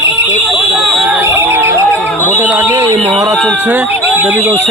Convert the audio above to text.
ভোটের আগে এই মহড়া চলছে দেবীগঞ্জ।